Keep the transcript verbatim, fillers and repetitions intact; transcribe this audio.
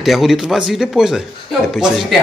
Enterra o litro vazio depois, né? depois Eu posso enterrar.